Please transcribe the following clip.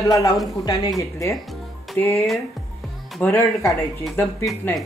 लावून फुटाणे घेतले, ते भरड काढायची, एकदम पीठ नाही.